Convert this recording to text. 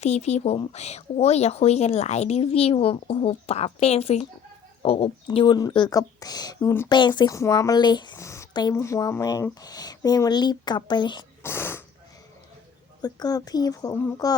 พี่ผมโอ้ยอย่าคุยกันหลายดิพี่ผมโอ้โหป่าแป้งสิ โอ้โยนกับโยนแป้งใส่หัวมันเลยเต็มหัวแม่งแม่งมันรีบกลับไปเลย แล้วก็พี่ผมก็